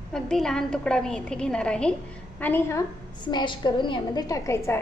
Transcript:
अगदी लहान तुकडा मी इथे घेणार आहे आणि हा स्मॅश करून यामध्ये टाकायचा आहे.